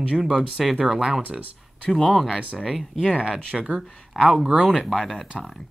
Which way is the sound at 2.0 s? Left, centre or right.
Centre.